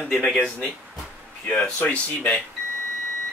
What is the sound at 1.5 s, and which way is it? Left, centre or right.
Speech, left.